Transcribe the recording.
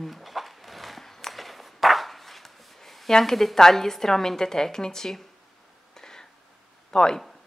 E anche dettagli estremamente tecnici. Poi.